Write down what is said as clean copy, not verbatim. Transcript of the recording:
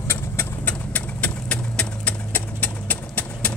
(no speech)